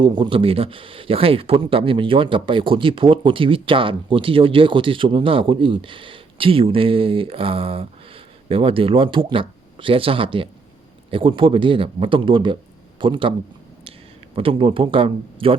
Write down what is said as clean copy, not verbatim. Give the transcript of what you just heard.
วมคนเขมรนะอยากให้ผลกรรมนี่มันย้อนกลับไปคนที่โพสต์คนที่วิจารณ์คนที่เยาะเย้ยคนที่สมน้ำหน้าคนอื่น ที่อยู่ใน แบบว่าเดือดร้อนทุกข์หนักแสนสาหัสเนี่ย ไอ้คนโพสต์แบบนี้เนี่ยมันต้องโดนแบบผลกรรม มันต้องโดนผลกรรมย้อน